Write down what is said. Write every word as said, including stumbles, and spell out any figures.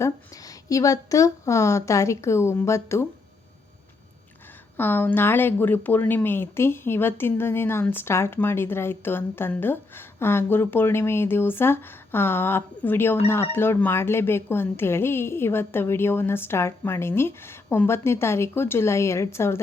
ಇವತ್ತು ತಾರೀಕು ಒಂಬತ್ತು, ನಾಳೆ ಗುರುಪೂರ್ಣಿಮೆ ಐತಿ. ಇವತ್ತಿಂದನೇ ನಾನು ಸ್ಟಾರ್ಟ್ ಮಾಡಿದ್ರಾಯಿತು ಅಂತಂದು ಗುರುಪೂರ್ಣಿಮೆ ದಿವಸ ವಿಡಿಯೋವನ್ನು ಅಪ್ಲೋಡ್ ಮಾಡಲೇಬೇಕು ಅಂಥೇಳಿ ಇವತ್ತು ವಿಡಿಯೋವನ್ನು ಸ್ಟಾರ್ಟ್ ಮಾಡೀನಿ. ಒಂಬತ್ತನೇ ತಾರೀಕು ಜುಲೈ ಎರಡು ಸಾವಿರದ.